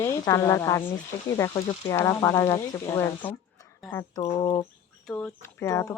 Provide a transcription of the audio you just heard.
জানলার কার্নিশ থেকেই দেখো যে পেয়ারা পাড়া যাচ্ছে পুরো একদম। হ্যাঁ, তো পেয়ারা তো।